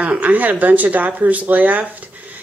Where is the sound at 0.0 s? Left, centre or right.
Right.